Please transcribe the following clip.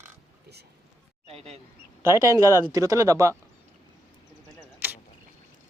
Tight అయింది కదా, అది తిరుగుతలే డబ్బా.